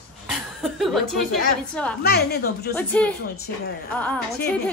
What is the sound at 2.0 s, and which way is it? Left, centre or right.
Speech, left.